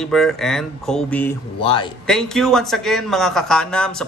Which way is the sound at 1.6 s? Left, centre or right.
Centre.